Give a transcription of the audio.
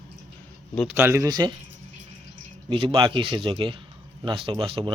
દૂધ કાઢી લીધું છે, બીજું બાકી છે. જો કે નાસ્તો બાસ્તો.